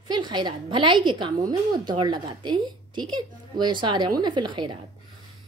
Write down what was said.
Fill खैरात, भलाई के कामों में वो दौड़ लगाते हैं, ठीक है। वयुसारिऊना फिल खैरात।